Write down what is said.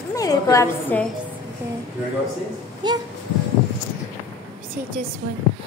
Maybe go upstairs. Okay. You wanna go upstairs? Yeah. See this one.